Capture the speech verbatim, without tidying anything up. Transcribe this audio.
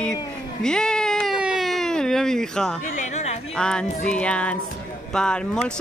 Bien! Mira mi hija. Anys i anys per molts.